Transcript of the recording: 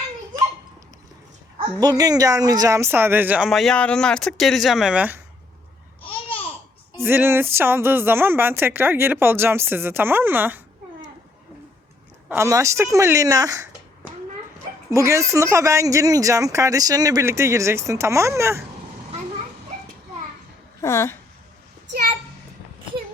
Bugün gelmeyeceğim sadece ama yarın artık geleceğim eve. Evet. Ziliniz çaldığı zaman ben tekrar gelip alacağım sizi, tamam mı? Tamam. Anlaştık mı Lina? Bugün sınıfa ben girmeyeceğim. Kardeşlerinle birlikte gireceksin, tamam mı? Anlaştık da. Ha. Çap.